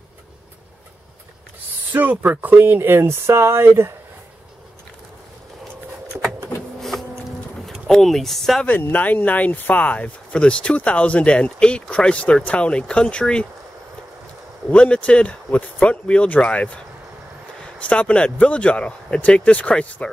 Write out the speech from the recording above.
Super clean inside. Only $7,995 for this 2008 Chrysler Town & Country Limited with front wheel drive. Stop in at Village Auto and take this Chrysler.